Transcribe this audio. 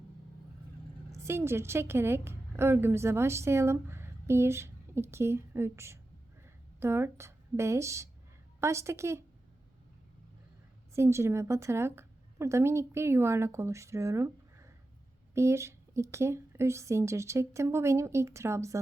Zincir çekerek örgümüze başlayalım. 1, 2, 3, 4, 5. Baştaki zincirime batarak burada minik bir yuvarlak oluşturuyorum. 1, 2, 3 zincir çektim. Bu benim ilk trabzanım.